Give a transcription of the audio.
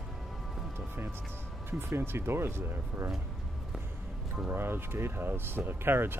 That's a fancy, two fancy doors there for a garage, gatehouse, carriage.